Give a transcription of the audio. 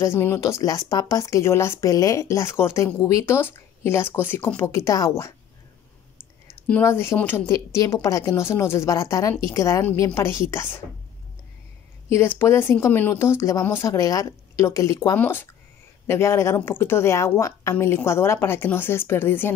3 minutos las papas que yo las pelé, las corté en cubitos y las cocí con poquita agua. No las dejé mucho tiempo para que no se nos desbarataran y quedaran bien parejitas. Y después de 5 minutos le vamos a agregar lo que licuamos. Le voy a agregar un poquito de agua a mi licuadora para que no se desperdicie.